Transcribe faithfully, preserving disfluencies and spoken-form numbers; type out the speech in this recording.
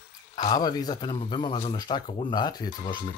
Aber wie gesagt, wenn, wenn man mal so eine starke Runde hat, wie zum Beispiel mit